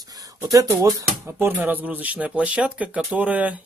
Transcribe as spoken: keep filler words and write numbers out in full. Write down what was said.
Вот это вот опорная разгрузочная площадка, которая